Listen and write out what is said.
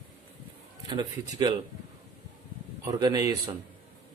And physical organization.